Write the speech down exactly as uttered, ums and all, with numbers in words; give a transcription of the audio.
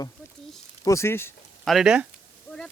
পঁচিশ। পঁচিশ। আর এটা? ওরা।